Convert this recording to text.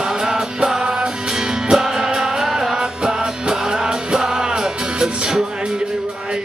Let's try and get it right.